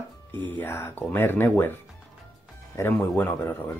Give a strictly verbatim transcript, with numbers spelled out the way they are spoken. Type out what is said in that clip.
Y a comer, Neuer. Eres muy bueno, pero Roberto.